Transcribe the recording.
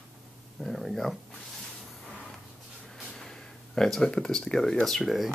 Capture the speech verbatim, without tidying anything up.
There we go. All right, so I put this together yesterday.